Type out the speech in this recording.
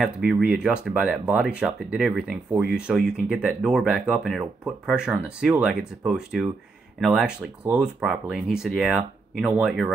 Have to be readjusted by that body shop that did everything for you, so you can get that door back up and it'll put pressure on the seal like it's supposed to, and it'll actually close properly. And he said, yeah, you know what, you're